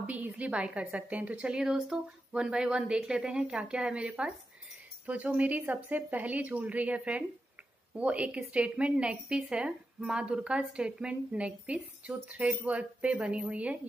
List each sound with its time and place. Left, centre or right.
0.0 s a woman's voice: centre